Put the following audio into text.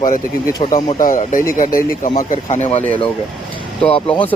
पा रहे थे, क्योंकि छोटा मोटा डेली का डेली कमा कर खाने वाले ये लोग हैं। तो आप लोगों से।